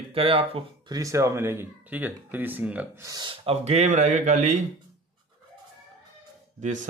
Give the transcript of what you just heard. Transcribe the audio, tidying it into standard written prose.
करें, आपको फ्री सेवा मिलेगी, ठीक है, फ्री सिंगल। अब गेम रहेगा कल ही।